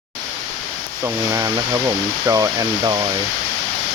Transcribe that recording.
ส่งงานนะครับผมจอ Android.